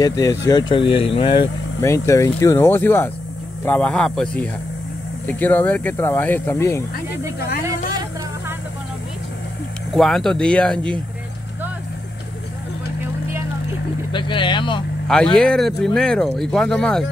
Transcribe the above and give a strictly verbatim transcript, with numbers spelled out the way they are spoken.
Siete, dieciocho, diecinueve, veinte, veintiuno. ¿Vos sí vas? Trabajá, pues, hija. Te quiero ver que trabajes también. Angie, trabajando con los bichos. ¿Cuántos días, Angie? Dos. Porque un día no vine. Te creemos. Ayer el primero. ¿Y cuándo más?